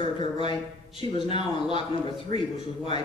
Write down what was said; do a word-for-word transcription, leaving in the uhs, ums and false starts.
Served her right. She was now on lock number three, which was why.